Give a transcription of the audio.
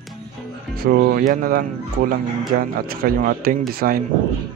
So yan na lang kulang yung dyan at saka yung ating design.